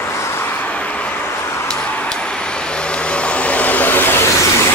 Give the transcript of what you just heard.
(no speech)